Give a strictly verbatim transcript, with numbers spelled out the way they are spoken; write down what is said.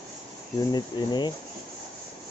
unit ini.